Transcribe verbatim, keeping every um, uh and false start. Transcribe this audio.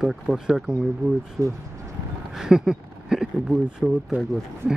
Так по-всякому и будет все. Будет все вот так вот.